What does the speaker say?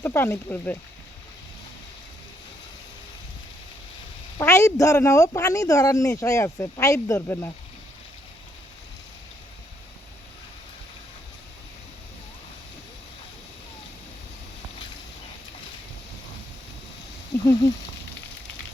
তো পানি পড়বে। পাইপ ধরে না, ও পানি ধরার নেশায় আছে, পাইপ ধরবে না।